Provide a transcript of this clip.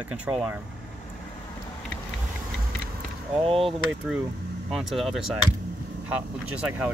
The control arm all the way through onto the other side, just like how.